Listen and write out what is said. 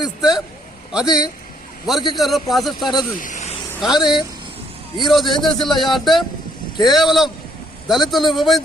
ఇస్తే అది వర్గీకరణ ప్రాసెస్ స్టార్ట్ అవుతుంది. కానీ ఈరోజు ఏం చేసిందయ్యా అంటే కేవలం దళితులు.